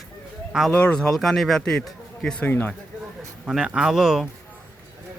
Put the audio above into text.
আলোর ঝলকানি ব্যতীত কিছুই নয়, মানে আলো।